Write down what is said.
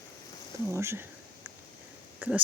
Тоже.